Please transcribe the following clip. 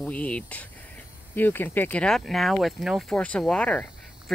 Weed. You can pick it up now with no force of water.